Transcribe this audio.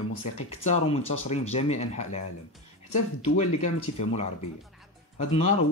الموسيقي كثار ومنتشرين في جميع أنحاء العالم، حتى في الدول اللي كاع ما تيفهموا العربية. هذا النهار.